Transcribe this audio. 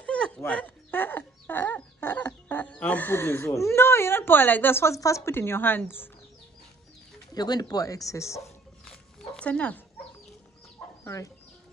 What? I'm putting salt. No, you're not pour like that. First put in your hands. You're going to pour excess. It's enough. All right.